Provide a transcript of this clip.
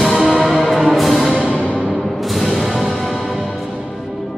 (no speech)